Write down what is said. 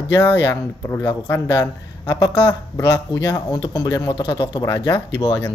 Aja yang perlu dilakukan dan apakah berlakunya untuk pembelian motor 1 Oktober aja, di bawahnya.